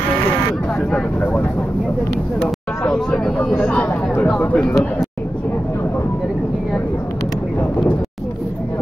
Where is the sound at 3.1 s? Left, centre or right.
Centre.